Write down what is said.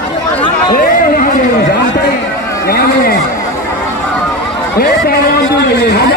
जानते हैं।